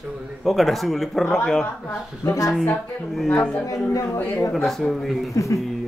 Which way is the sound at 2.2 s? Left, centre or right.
Left.